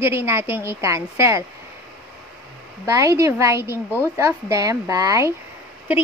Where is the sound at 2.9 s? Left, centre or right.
Centre.